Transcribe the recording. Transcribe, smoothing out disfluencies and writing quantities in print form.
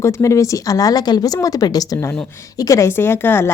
కొత్తిమీర వేసి అలా అలా కలిపేసి మూత పెట్టేస్తున్నాను. ఇక రైస్ అయ్యాక.